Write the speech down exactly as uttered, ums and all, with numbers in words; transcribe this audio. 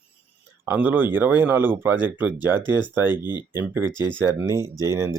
అందులో ఇరవై నాలుగు ప్రాజెక్టులు జాతీయ స్థాయికి ఎంపిక చేశారని జైనేంద్ర.